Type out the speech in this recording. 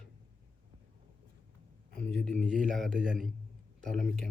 আমি যদি নিজেই লাগাতে জানি, তাহলে আমি কেন।